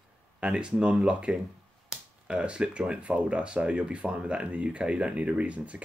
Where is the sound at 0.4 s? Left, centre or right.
Centre.